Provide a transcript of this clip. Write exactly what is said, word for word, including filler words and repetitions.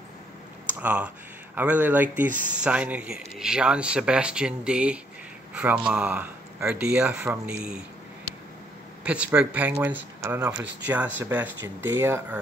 Uh, I really like these signings. Jean-Sebastien D from uh, Ardia from the Pittsburgh Penguins. I don't know if it's Jean-Sebastien Dia or